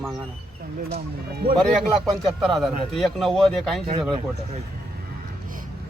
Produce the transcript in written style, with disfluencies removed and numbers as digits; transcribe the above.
मागा ना. बरं, 1,75,000 द्या. ते 1.90, 1.80 सगळं कोट.